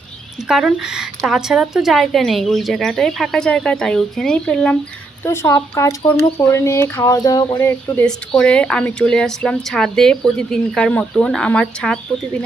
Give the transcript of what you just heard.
কারণ তাছাড়া তো জায়গা নেই, ওই জায়গাটাই ফাঁকা জায়গা, তাই ওইখানেই ফেললাম। তো সব কাজকর্ম করে নিয়ে খাওয়া দাওয়া করে একটু রেস্ট করে আমি চলে আসলাম ছাদে। প্রতিদিনকার মতন আমার ছাদ প্রতিদিন।